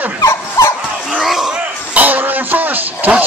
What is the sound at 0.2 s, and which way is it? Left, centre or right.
Dog, left.